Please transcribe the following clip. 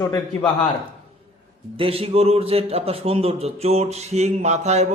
চোটের কি বাহার। দেশি গরুর যে আপনার সৌন্দর্য, চোট, শিং, মাথা এবং।